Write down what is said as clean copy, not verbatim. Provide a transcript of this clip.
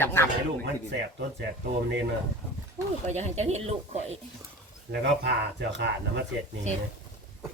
ให้ลูกมันแสบต้นแสบตัวมันเองนะ โอ้ยก็อยากให้เจ้าเห็นลูกข่อย แล้วก็ผ่าเสือขาดนะมาเสร็จนี่ เสร็จ